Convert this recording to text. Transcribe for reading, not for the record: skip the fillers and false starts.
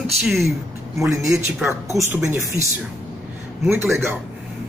Molinete para custo-benefício. Muito legal.